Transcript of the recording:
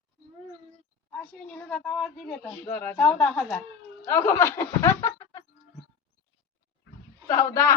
अश्विनीनं तर तवाच दिले तर 14,000. अगो 14.